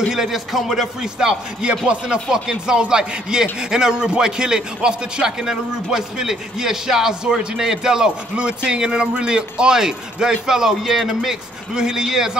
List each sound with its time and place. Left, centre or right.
0.1 s speech: centre
1.2 s a man's voice: centre